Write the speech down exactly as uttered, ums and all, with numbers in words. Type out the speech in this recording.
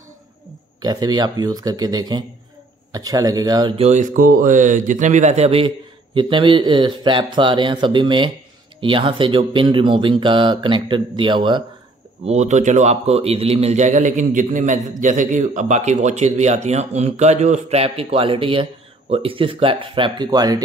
कैसे भी आप यूज़ करके देखें, अच्छा लगेगा। और जो इसको जितने भी वैसे अभी जितने भी स्ट्रैप्स आ रहे हैं सभी में यहाँ से जो पिन रिमूविंग का कनेक्टर दिया हुआ है वो तो चलो आपको इजीली मिल जाएगा, लेकिन जितनी मैं जैसे कि बाकी वॉचेस भी आती हैं उनका जो स्ट्रैप की क्वालिटी है और इसकी स्ट्रैप की क्वालिटी।